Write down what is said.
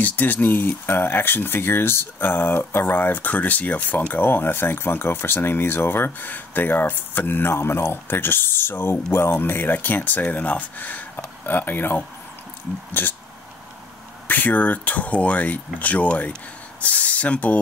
These Disney action figures arrive courtesy of Funko. I want to thank Funko for sending these over. They are phenomenal. They're just so well made. I can't say it enough. You know, just pure toy joy. Simple.